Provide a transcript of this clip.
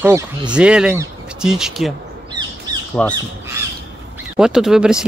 Вокруг зелень, птички. Классно. Вот тут выбросили.